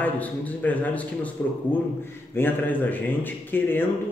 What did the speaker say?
Muitos empresários que nos procuram, vêm atrás da gente querendo